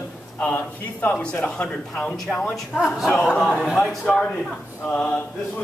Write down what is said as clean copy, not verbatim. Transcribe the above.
He thought we said a 100-pound challenge. So when Mike started, this was.